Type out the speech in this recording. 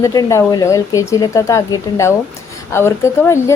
വന്നിട്ടുണ്ടാവുമല്ലോ, LKGയിലൊക്കെ ആക്കിയിട്ടുണ്ടാവും. അവർക്കൊക്കെ വലിയ.